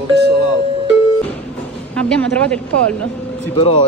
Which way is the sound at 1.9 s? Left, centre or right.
Centre.